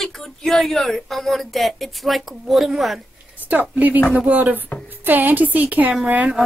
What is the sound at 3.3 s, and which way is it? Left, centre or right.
A woman's voice, right.